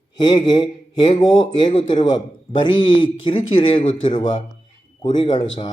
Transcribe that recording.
ಹೇಗೆ ಹೇಗೋ ಏಗುತ್ತಿರುವ, ಬರೀ ಕಿರುಚಿರೇಗುತ್ತಿರುವ ಕುರಿಗಳು ಸಹ.